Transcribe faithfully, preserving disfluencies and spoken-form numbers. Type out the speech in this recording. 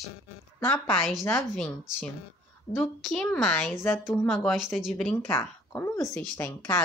Na página vinte, do que mais a turma gosta de brincar? Como você está em casa,